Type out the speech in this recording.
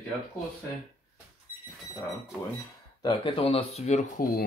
Эти откосы. Так, ой. Так, это у нас вверху.